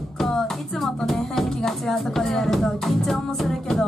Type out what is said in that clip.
こういつもとね雰囲気が違うところでやると緊張もするけど。